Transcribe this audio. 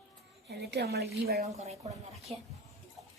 എന്നിട്ട് നമ്മൾ ഈ വെള്ളം കുറേ കൂടെ നിറയ്ക്കുക.